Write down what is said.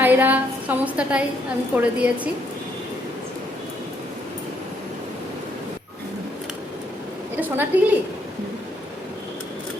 সমস্তটাই আমি করে দিয়েছি। এটা সোনার টিকলি।